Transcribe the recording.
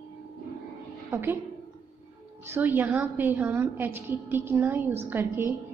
Okay, सो यहाँ पे हम एच की टिक ना यूज़ करके।